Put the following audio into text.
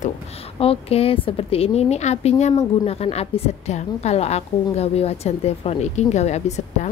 Oke, seperti ini. Ini apinya menggunakan api sedang. Kalau aku nggawe wajan teflon iki nggawe api sedang.